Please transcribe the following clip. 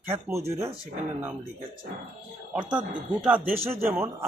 ক্ষেত মজুরে সেখানে নাম লিখেছে। অর্থাৎ গোটা দেশে যেমন।